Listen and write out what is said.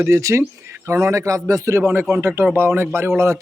দিয়েছি, কারণ অনেক রাজমিস্ত্রি বা অনেক কন্ট্রাক্টর বা অনেক বাড়িওয়ালারা।